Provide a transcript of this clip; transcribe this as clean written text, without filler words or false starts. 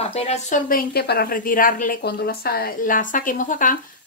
Papel absorbente para retirarle cuando la saquemos acá.